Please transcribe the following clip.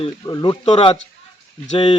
লুটতরাজ যেই।